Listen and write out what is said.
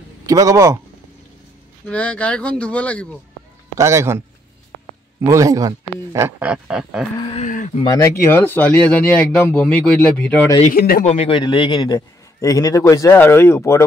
কিবা ক'ব? মানে গাড়ীখন ধুব লাগিব। কাৰ গাড়ীখন? মোৰ গাড়ীখন। মানে কি হ'ল, ছোৱালী এজনীয়ে একদম বমি কৰি দিলে ভিতৰতে, এইখিনিতে বমি কৰি দিলে, এইখিনিতে কৈছে আৰু এই ওপৰতে।